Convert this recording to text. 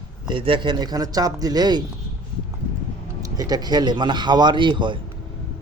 এই দেখেন, এখানে চাপ দিলেই এটা খেলে, মানে হাওয়ারই হয়।